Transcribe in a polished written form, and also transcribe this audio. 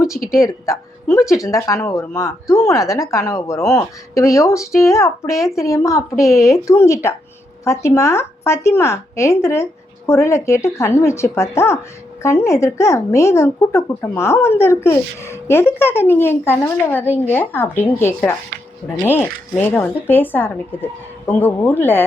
முழிச்சிக்கிட்டே இருக்குதா. முழிச்சிட்டு இருந்தால் கனவு வருமா? தூங்கினா தானே கனவு வரும். இவ யோசிச்சிட்டே அப்படியே தெரியாமல் அப்படியே தூங்கிட்டா. ஃபாத்திமா, ஃபாத்திமா எழுந்துரு. குரலை கேட்டு கண் வச்சு பார்த்தா கண் எதிர்க்க மேகம் கூட்ட கூட்டமாக வந்திருக்கு. எதுக்காக நீங்கள் என் கனவுல வர்றீங்க அப்படின்னு கேட்குறா. உடனே மேகம் வந்து பேச ஆரம்பிக்குது. உங்கள் ஊரில்.